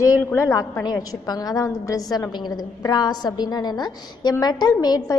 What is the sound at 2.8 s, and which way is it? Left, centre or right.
A woman's voice, left.